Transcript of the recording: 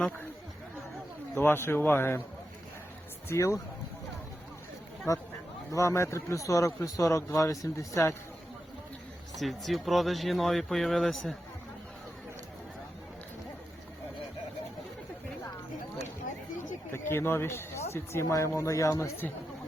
До вашої уваги стіл на 2 метри плюс 40 плюс 40, 2,80. Стільці в продажі нові появилися. Такі нові стільці маємо в наявності.